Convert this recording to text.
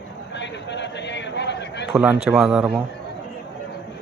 फुलांचे बाजारभाव.